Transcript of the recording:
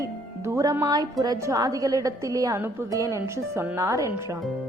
தூரமாய் புறஜாதிகளிடத்திலே அனுப்புவேன் என்று சொன்னார் என்றான்.